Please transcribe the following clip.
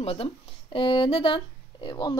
Neden? Onları